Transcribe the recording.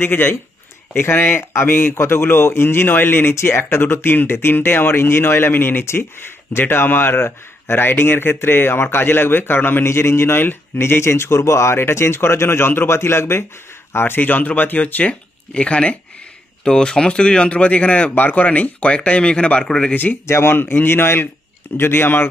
দিকে যাই, এখানে আমি কতগুলো ইঞ্জিন অয়েল নিয়ে নিচ্ছি, একটা দুটো তিনটে আমার ইঞ্জিন অয়েল আমি নিয়ে নিচ্ছি, যেটা আমার রাইডিংয়ের ক্ষেত্রে আমার কাজে লাগবে, কারণ আমি নিজের ইঞ্জিন অয়েল নিজেই চেঞ্জ করব। আর এটা চেঞ্জ করার জন্য যন্ত্রপাতি লাগবে, আর সেই যন্ত্রপাতি হচ্ছে এখানে। তো সমস্ত কিছু যন্ত্রপাতি এখানে বার করা নেই, কয়েকটাই আমি এখানে বার করে রেখেছি। যেমন ইঞ্জিন অয়েল যদি আমার